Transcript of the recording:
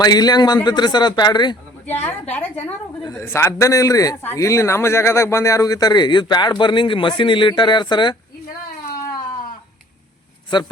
ಇಲ್ಲಿ ಹೆಂಗ್ ಬಂದ್ ಬಿತ್ರಿ ಸರ್ ಅದ್ ಪ್ಯಾಡ್ ರೀ? ಯಾರ ಬೇರೆ ಜನರು ಹೋಗಿದ್ರು. ಸಾಧ್ಯನೇ ಇಲ್ರಿ. ಇಲ್ಲಿ ನಮ್ಮ ಜಾಗದಾಗ ಬಂದ್ ಯಾರು ಹೋಗಿತಾರ್ರಿ? ಇದು pad burning machine ಇಲ್ಲಿ ಇಟ್ಟಾರ ಯಾರು ಸರ್? ಇಲ್ಲೆಲ್ಲ. ಸರ್.